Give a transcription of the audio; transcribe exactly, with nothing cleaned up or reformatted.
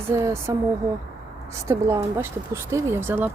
З самого стебла, бачите, пустив, я взяла.